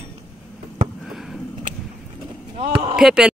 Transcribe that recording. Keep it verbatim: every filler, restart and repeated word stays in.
No. Pippin.